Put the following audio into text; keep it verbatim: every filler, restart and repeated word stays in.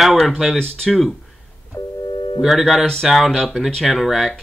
Now we're in playlist two. We already got our sound up in the channel rack.